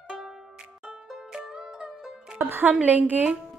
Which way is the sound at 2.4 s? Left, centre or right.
Right.